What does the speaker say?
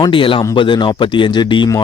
ஆண்டியில் 5045 D.